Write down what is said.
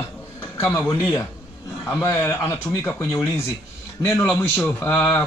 Kama bondia ambaye anatumika kwenye ulinzi. Neno la mwisho.